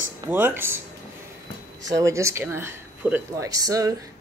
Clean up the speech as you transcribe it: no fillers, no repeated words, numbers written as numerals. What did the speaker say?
Works. So we're just gonna put it like so.